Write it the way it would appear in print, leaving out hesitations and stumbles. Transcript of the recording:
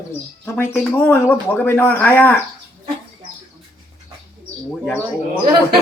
ทำไมแกโง่อย่างว่าผัวแกไปนอนกับใครอ่ะ โอ้ยยังโอ้ย